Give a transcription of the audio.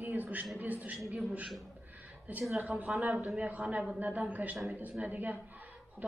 از گشنگی، از تشنگی بور شد. در چیز رقم خانه بودم، یک خانه بود، نه دم کشته می‌تونست نه دیگه. خدا.